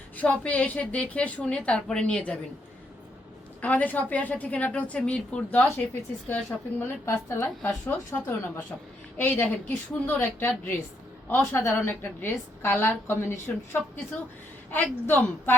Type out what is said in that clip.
শপে এসে দেখে শুনে তারপরে নিয়ে যাবেন। আমাদের শপে আসার ঠিকানাটা হচ্ছে মিরপুর 10 FS square shopping মলের 5তলায় 517 নম্বর শপ। এই দেখেন কি সুন্দর একটা ড্রেস, অসাধারণ একটা dress, colour combination সবকিছু একদম।